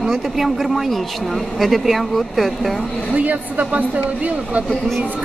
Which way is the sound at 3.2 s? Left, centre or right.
Right.